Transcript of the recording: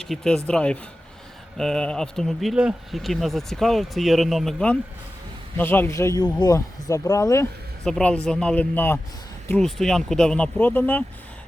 Тест-драйв автомобіля, який нас зацікавив, це є Renault Megane. На жаль, вже його забрали. Забрали, загнали на другу стоянку, де вона продана.